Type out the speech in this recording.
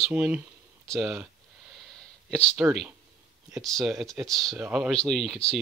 This one, it's sturdy. It's obviously you could see